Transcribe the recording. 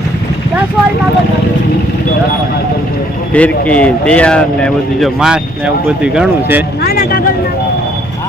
10 વાળી કાગળ. ફિરકી તૈયાર ને બધું જો, માંસ ને એવું બધું ઘણું છે. નાના કાગળના.